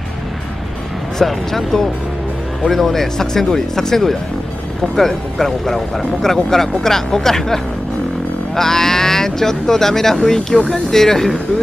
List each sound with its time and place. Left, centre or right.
1.1 s speech: centre